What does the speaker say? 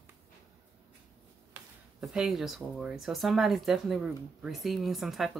The Page of Swords. So somebody's definitely receiving some type of